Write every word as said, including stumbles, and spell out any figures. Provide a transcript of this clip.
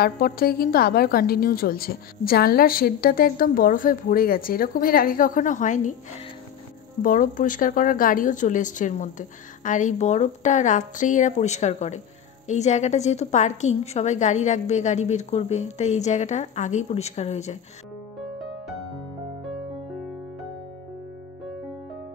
তারপর থেকে কিন্তু আবার কন্টিনিউ চলছে। জানলার শেডটাতে একদম বরফে ভরে গেছে, এরকম এর আগে কখনো হয়নি। বরফ পরিষ্কার করার গাড়িও চলে এসছে এর মধ্যে। আর এই বরফটা রাত্রেই এরা পরিষ্কার করে। এই জায়গাটা যেহেতু পার্কিং, সবাই গাড়ি রাখবে, গাড়ি বের করবে, তাই এই জায়গাটা আগেই পরিষ্কার হয়ে যায়।